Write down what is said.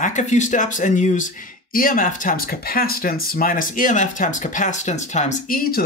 Back a few steps and use EMF times capacitance minus EMF times capacitance times e to